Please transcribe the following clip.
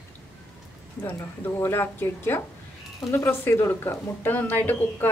ഇതുണ്ടോ, ഇതുപോലെ ആക്കി വയ്ക്കുക. ഒന്ന് പ്രസ് ചെയ്ത് കൊടുക്കുക. മുട്ട നന്നായിട്ട് കുക്ക്.